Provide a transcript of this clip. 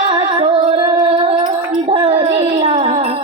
चोर धरिला.